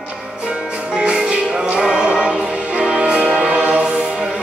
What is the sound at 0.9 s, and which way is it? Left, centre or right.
Music, centre.